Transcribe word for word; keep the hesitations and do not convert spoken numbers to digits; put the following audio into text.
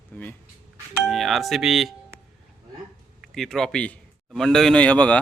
तुम्ही आणि R C B की ट्रॉफी. मंडळीनो, हे बघा.